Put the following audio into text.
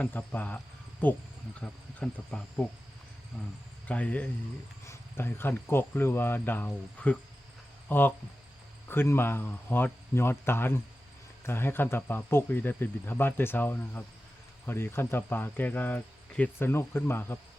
นตปาปลุกนะครับ คันตปาปลุก ไก่ขันกกหรือว่าดาวพฤกษ์ ออก ขึ้นมาฮอดยอดตาล ก็ให้คันตปาปลุกได้ไปบิณฑบาตแต่เช้านะครับ พอดีคันตปาแกก็คิดสนุกขึ้นมาครับ